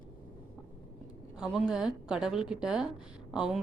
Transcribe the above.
அவங்க கடவுள்கிட்ட அவங்க.